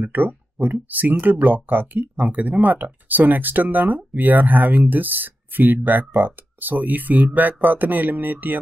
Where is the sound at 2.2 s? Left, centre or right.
Right.